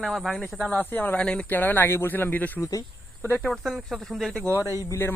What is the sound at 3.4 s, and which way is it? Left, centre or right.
Speech, centre.